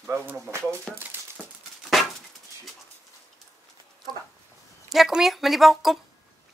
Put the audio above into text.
Bovenop mijn poten. Kom maar. Ja, kom hier met die bal, kom.